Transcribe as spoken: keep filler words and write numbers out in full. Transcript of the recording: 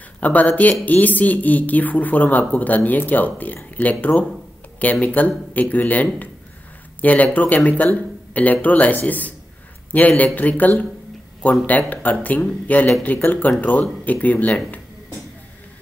अब बात आती है ई सी ई की फुल फॉर्म आपको बतानी है क्या होती है। इलेक्ट्रोकेमिकल इक्विवेलेंट या इलेक्ट्रोकेमिकल इलेक्ट्रोलाइसिस या electrical contact earthing या electrical control equivalent.